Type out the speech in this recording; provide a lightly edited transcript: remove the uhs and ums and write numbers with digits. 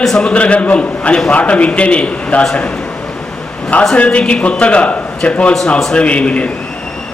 సముద్ర గర్భం అనే పాట వింటేనే దాశరథికి కొత్తగా చెప్పవలసిన అవసరం ఏమీ లేదు.